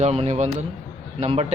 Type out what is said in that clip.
জন্ম নিবন্ধন নাম্বারটা।